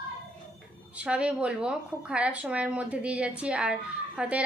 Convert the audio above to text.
সবই বলবো। খুব খারাপ সময়ের মধ্যে দিয়ে যাচ্ছি, আর হয়তো।